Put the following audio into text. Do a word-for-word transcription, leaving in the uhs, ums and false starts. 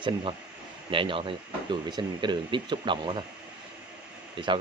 Sinh thôi, nhẹ nhàng thôi, chùi vệ sinh cái đường tiếp xúc đồng đó thôi. Thì sau.